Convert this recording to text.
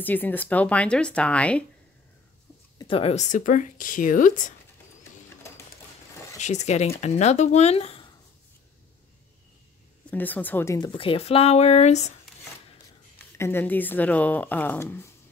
Using the Spellbinders die. I thought it was super cute. She's getting another one. And this one's holding the bouquet of flowers. And then these little